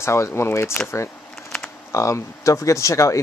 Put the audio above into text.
How one way it's different. Don't forget to check out.